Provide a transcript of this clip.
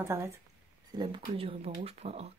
Internet. C'est la boucle du ruban rouge.org.